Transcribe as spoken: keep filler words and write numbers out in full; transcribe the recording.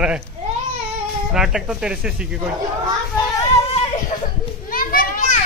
रहा है। नाटक तो तेरे से सीखे कोई।